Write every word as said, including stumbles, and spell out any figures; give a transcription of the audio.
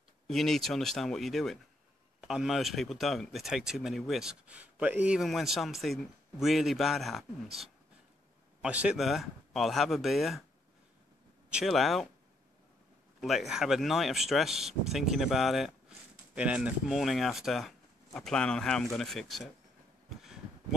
You need to understand what you're doing. And most people don't. They take too many risks. But even when something really bad happens, I sit there, I'll have a beer, chill out, let have a night of stress thinking about it, and then the morning after, I plan on how I'm gonna fix it.